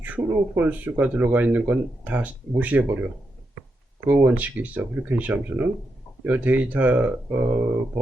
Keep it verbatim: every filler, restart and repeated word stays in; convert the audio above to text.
True, false가 들어가 있는 건 다 무시해버려. 그 원칙이 있어. frequency 함수는. 이 데이터 어,